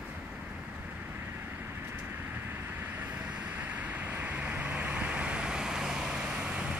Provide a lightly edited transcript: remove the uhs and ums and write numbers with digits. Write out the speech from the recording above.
(no speech)